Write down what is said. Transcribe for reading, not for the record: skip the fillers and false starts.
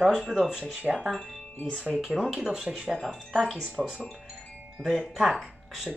Prośby do Wszechświata i swoje kierunki do Wszechświata w taki sposób, by tak, krzyk.